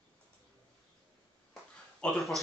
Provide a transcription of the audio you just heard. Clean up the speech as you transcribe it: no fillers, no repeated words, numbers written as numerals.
Otros